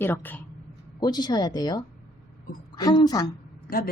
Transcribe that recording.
이렇게 꽂으셔야 돼요. 항상.